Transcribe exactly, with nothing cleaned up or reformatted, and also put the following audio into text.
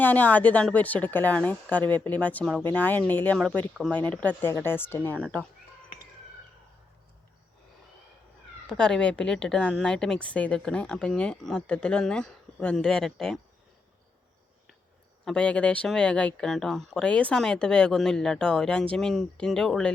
ഞാൻ ആദ്യം ഇതാണ്ട് പൊരിച്ചെടുക്കലാണ് കറിവേപ്പിലയും പച്ചമുളകും. പിന്നെ ആ എണ്ണയിൽ നമ്മൾ പൊരിക്കുമ്പോൾ അതിനൊരു പ്രത്യേക ടേസ്റ്റ് തന്നെയാണ് കേട്ടോ. അപ്പോൾ കറിവേപ്പില ഇട്ടിട്ട് നന്നായിട്ട് മിക്സ് ചെയ്തെടുക്കണ്. അപ്പം ഇനി മൊത്തത്തിലൊന്ന് വെന്ത് വരട്ടെ. അപ്പോൾ ഏകദേശം വേഗം അയക്കണം കേട്ടോ. കുറേ സമയത്ത് വേഗമൊന്നും ഇല്ല കേട്ടോ. ഒരു അഞ്ച് മിനിറ്റിന്റെ ഉള്ളിൽ.